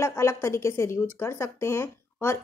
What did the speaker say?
अलग अलग तरीके से यूज कर सकते हैं। और।